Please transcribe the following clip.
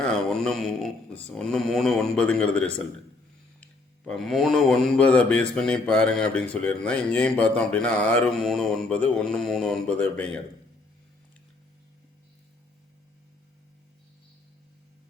1 1 3 9ங்கிறது result. இப்போ 3 9 base பண்ணி பாருங்க அப்படின்னு சொல்லியிருந்தேன். இங்கேயும் பார்த்தோம் அப்படின்னா 6 3 9 1 3 9 அப்படிங்கிறது.